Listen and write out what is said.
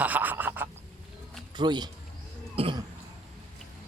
Roy.